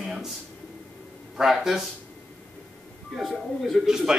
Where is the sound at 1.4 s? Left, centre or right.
Centre.